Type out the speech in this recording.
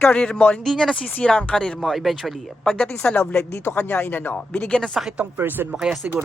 Career mo, hindi niya nasisira ang career mo eventually. Pagdating sa love life, dito kanya inano, binigyan ng sakit tong person mo, kaya siguro.